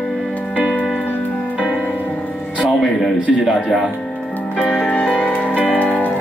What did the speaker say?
超美的，谢谢大家。